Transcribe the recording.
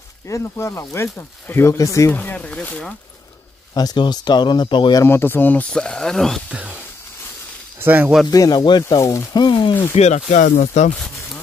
Él no fue a dar la vuelta. Yo que sí. Venía de regreso ya. Ah, es que esos cabrones para guayar motos son unos cerotes. Saben jugar bien la vuelta o piedra acá no está.